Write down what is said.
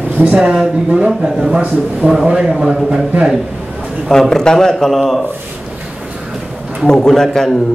Bisa digolongkan termasuk orang-orang yang melakukan kai. Pertama, kalau menggunakan